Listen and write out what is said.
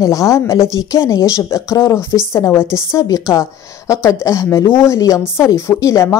العام الذي كان يجب إقراره في السنوات السابقة، وقد أهملوه لينصرفوا إلى.